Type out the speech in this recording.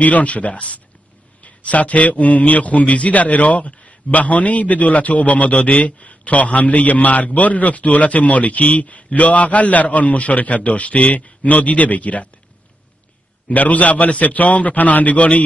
ویران شده است. سطح عمومی خونریزی در عراق بهانه‌ای به دولت اوباما داده تا حمله مرگباری را که دولت مالکی لااقل در آن مشارکت داشته نادیده بگیرد. در روز اول سپتامبر پناهندگان.